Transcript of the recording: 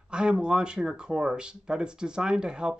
I am launching a course that is designed to help